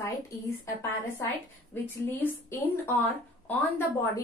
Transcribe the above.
Is a parasite which lives in or on the body.